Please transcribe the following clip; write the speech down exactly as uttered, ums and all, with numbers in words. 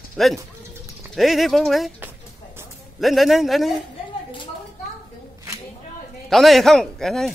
Lên. Đi đi vô đi. Lên đây này, đây này. Con này không, cái này.